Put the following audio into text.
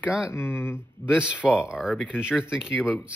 Gotten this far because you're thinking about